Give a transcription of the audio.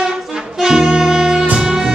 (no speech)